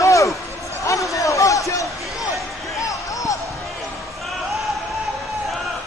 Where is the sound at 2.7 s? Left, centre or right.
Left.